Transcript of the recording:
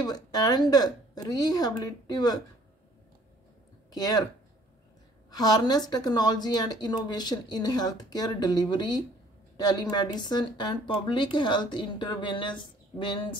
And rehabilitative care. Harness technology and innovation in healthcare delivery, telemedicine and public health interventions.